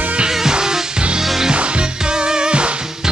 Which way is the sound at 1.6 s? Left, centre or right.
Right.